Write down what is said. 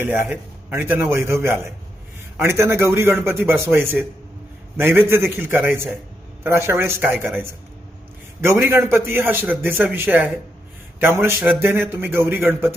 आहेत आणि त्यांना वैधव्य आलंय आणि त्यांना गौरी गणपती बसवायचे, नैवेद्य देखील करायचं आहे, तर अशा वेळेस काय करायचं? गौरी गणपती हा श्रद्धेचा विषय आहे, त्यामुळे श्रद्धेने तुम्ही गौरी गणपती.